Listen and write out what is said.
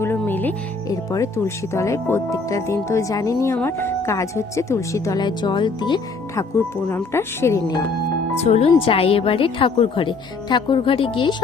মেলে এরপরে তুলসী তলায় প্রত্যেকটা দিন তো জানেনই আমার কাজ হচ্ছে তুলসী তলায় জল দিয়ে ঠাকুর প্রণামটা সেরে নেওয়া। চলুন যাই এবারে ঠাকুর ঘরে। ঠাকুর ঘরে গিয়ে।